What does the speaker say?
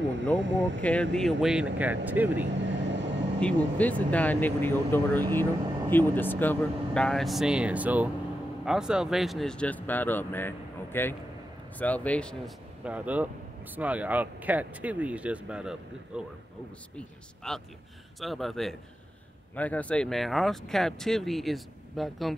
Will no more carry thee away into captivity. He will visit thy iniquity, O daughter of Edom. He will discover thy sin. So our salvation is just about up, man. Okay? Salvation is about up. Sorry, our captivity is just about up. Good Lord, I'm over speaking, speaking. Sorry about that. Like I say, man, our captivity is about to come.